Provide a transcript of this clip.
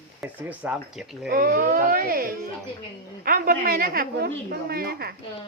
ซื้อ37เลย โอ้ย 37 73 เอาเบิ่งใหม่นะคะปูเบิ่งใหม่นะคะ เออ